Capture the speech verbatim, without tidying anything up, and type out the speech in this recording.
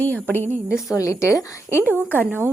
அப்படின்னு இந்து சொல்லிட்டு இன்னும் கர்ணாவும்.